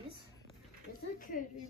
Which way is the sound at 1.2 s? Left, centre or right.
Left.